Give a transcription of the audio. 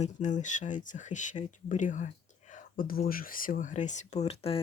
Не лишають, захищають, оберігають. Одвожу всю агресію, повертаю.